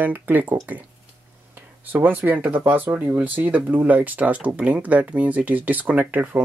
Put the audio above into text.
And click OK. So once we enter the password, you will see the blue light starts to blink. That means it is disconnected from